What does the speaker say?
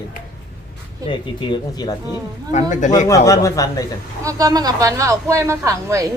เลขที่ถือจังซี่ล่ะติ ฝันเป็นแต่เลข งวดก่อนเพิ่นฝันได้ซั่น เมื่อก่อนมันก็ฝันว่าเอาควายมาขังไว้